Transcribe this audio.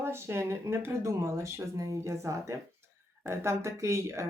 Ще не придумала, що з нею в'язати. Там такий.